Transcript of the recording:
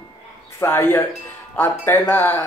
Saía até na.